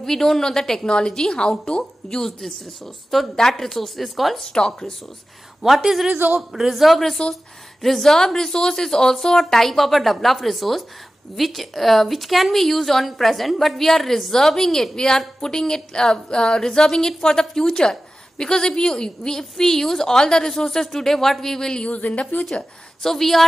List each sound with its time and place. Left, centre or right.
0.0 s a woman's voice: centre
4.5 s a woman's voice: centre
5.6 s a woman's voice: centre
21.8 s speech: left
23.0 s a woman's voice: centre